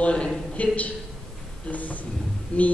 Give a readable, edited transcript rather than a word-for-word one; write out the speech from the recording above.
And hit this.